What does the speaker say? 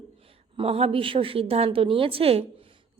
মহাবিশ্ব সিদ্ধান্ত নিয়েছে।